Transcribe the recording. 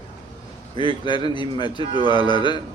Büyüklerin himmeti, duaları.